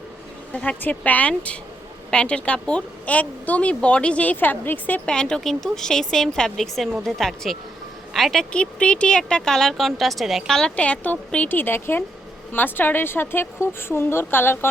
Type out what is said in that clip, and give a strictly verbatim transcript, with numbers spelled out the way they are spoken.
থাকছে প্যান্ট, প্যান্টের কাপড় একদমই বডি যেই ফ্যাব্রিক্সে, প্যান্টও কিন্তু সেই সেম ফ্যাব্রিক্সের মধ্যে থাকছে। আর এটা কি প্রিটি একটা কালার কন্ট্রাস্টে দেখ, কালারটা এত প্রিটি দেখেন, মাস্টার্ডের সাথে খুব সুন্দর কালার।